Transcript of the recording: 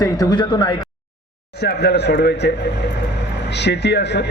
हितगुजातून ऐक आपल्याला सोडवायचे. शेती असो.